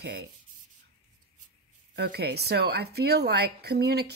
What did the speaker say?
Okay, so I feel like communication.